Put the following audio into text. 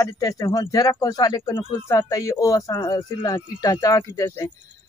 ݙتے سے۔ ہݨ جیڑھا کوئی ساݙے کنوں فرصت آئی، او اساں سلاں اٹاں چا گھدے سے۔